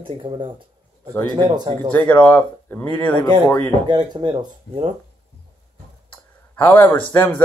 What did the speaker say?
Thing coming out. Like so you can take it off immediately before eating. Organic tomatoes, you know? However, stems